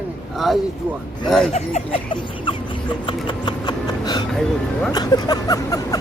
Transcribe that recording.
아주 좋아. 아이, 새끼야. 아이고, 좋아?